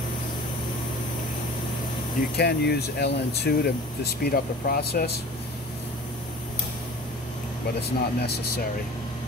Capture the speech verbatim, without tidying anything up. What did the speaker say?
You can use L N two to, to speed up the process, but it's not necessary.